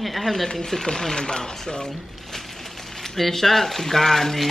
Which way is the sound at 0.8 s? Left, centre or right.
Left.